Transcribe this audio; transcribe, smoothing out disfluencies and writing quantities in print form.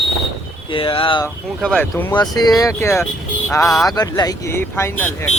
કે આ શું ખબર ધુમ્મસ છે કે આ આગળ લાગી ગઈ, એ ફાઇનલ છે.